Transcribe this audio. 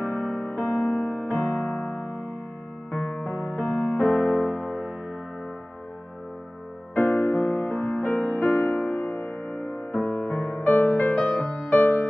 (no speech)